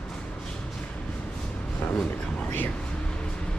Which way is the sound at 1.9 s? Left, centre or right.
Left.